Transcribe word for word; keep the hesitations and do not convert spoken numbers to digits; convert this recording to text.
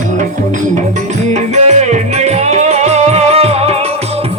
నాకున్నది నీవేనయా.